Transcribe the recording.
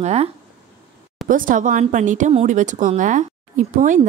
இப்போ stove on பண்ணிவிட்டு மூடி வச்சுக்கோங்க. இப்போது இந்த